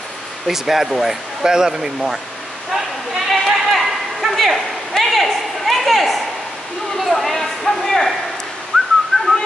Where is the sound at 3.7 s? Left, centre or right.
Centre.